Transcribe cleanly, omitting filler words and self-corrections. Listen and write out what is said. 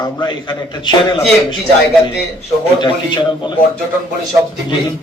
আমরা এখানে একটা চ্যানেল আছে, একটি জায়গাতে শহর বলি, পর্যটন বলি, সব দিকে।